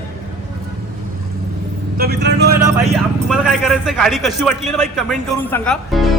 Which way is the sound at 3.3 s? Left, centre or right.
Centre.